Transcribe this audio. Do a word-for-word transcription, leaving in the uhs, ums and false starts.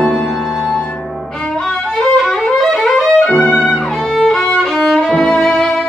(no speech)